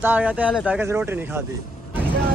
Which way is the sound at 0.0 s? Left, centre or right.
Centre.